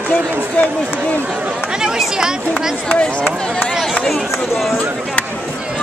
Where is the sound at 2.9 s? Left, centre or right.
Left.